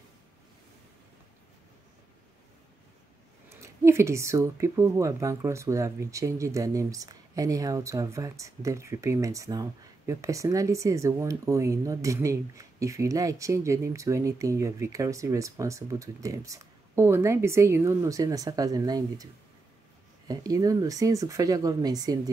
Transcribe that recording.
If it is so, people who are bankrupt would have been changing their names anyhow to avert debt repayments now. Your personality is the one owing, not the name. If you like, change your name to anything, you are vicariously responsible to debts. Oh, now be say you no know, say na sarcasm na im dey do. You no know, since the federal government say.